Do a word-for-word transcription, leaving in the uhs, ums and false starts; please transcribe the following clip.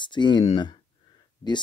This.